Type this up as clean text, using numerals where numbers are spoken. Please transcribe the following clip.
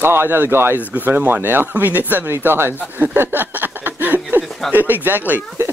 Oh, I know the guy. He's a good friend of mine now. I've been there so many times. Exactly.